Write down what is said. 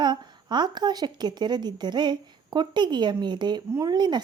ಆಕಾಶಕ್ಕೆ ತೆರೆದಿದ್ದರೆ ಕೊಟ್ಟಿಗೆಯ ಮೇಲೆ ಮುಳ್ಳಿನ.